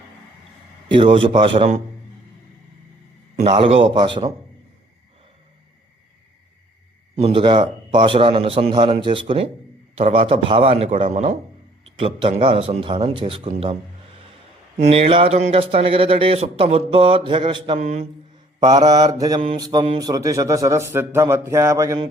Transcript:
ఈరోజు పాశురం నాలుగవ పాశురం. ముందుగా పాశురాన్ని అనుసంధానం చేసుకుని తర్వాత భావాన్ని కూడా మనం క్లుప్తంగా అనుసంధానం చేసుకుందాం. నీళాతుంగస్తనగిరితడే సుప్తముద్బోధ్య కృష్ణం పారార్ధయం స్వం శృతిశతశరసిద్ధమధ్యాపయం.